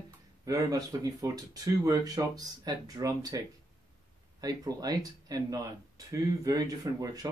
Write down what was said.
Very much looking forward to two workshops at Drumtek, April 8 and 9. Two very different workshops.